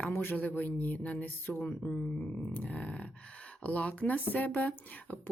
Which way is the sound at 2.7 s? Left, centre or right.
Left.